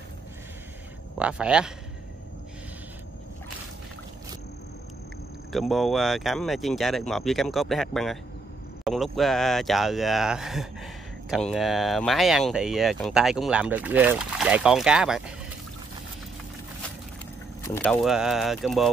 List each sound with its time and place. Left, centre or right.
1.2 s speech: centre
5.5 s speech: centre
17.6 s speech: centre